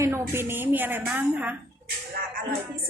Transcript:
มนูปีนี้มีอะไรบ้างคะ หลากอร่อยที่